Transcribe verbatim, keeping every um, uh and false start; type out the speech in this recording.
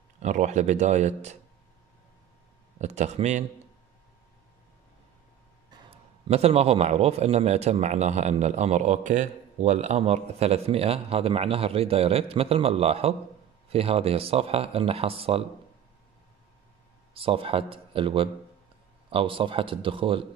نروح لبداية التخمين. مثل ما هو معروف أن مئتين معناها أن الأمر OK، والأمر ثلاثمئة هذا معناها ال redirect. مثل ما نلاحظ في هذه الصفحة أن حصل صفحة الويب أو صفحة الدخول.